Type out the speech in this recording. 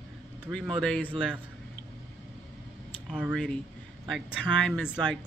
3 more days left already. Like, time is like